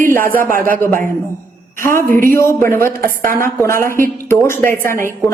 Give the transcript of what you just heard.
लाजा बाळगा ग बायांनो. हा व्हिडिओ बनवत असताना कोणालाही दोष द्यायचा नाही.